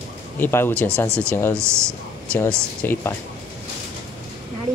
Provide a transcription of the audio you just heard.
150减30减20减20减100。哪里？